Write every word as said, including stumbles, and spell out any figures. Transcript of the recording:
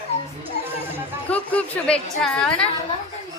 खूप खूप शुभेच्छा, हो ना.